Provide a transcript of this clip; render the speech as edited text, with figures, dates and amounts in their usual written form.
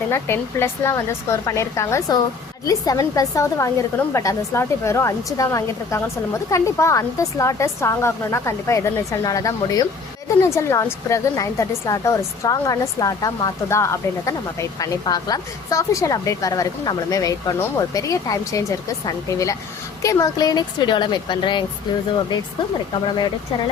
10 ப்ளஸ்லாம் வந்து ஸ்கோர் பண்ணியிருக்காங்க. So at least 7 ப்ளஸ்ஸாவது வாங்கியிருக்கணும். But அந்த ஸ்லாட் இப்போ வெறும் 5 தான் வாங்கிட்டு இருக்காங்கன்னு சொல்லும்போது கண்டிப்பாக அந்த ஸ்லாட்டை ஸ்ட்ராங் ஆகணும்னா கண்டிப்பாக எதிர்நீச்சல்னால தான் முடியும். எதிர்நீச்சல் லான்ச் பிறகு 9:30 ஸ்லாட்டை ஒரு ஸ்ட்ராங்கான ஸ்லாட்டாக மாற்றுதா அப்படின்றத நம்ம வெயிட் பண்ணி பார்க்கலாம். So official update வர வரைக்கும் நம்மளுமே வெயிட் பண்ணுவோம். ஒரு பெரிய டைம் சேஞ்ச் இருக்குது சன் டிவியில். ஓகே மக்களே, நெக்ஸ்ட் வீடியோவில் மீட் பண்ணுறேன். எக்ஸ்க்ளூசிவ் அப்டேட்ஸ்க்கு மறக்காம நம்ம யூடியூப் சேனலை.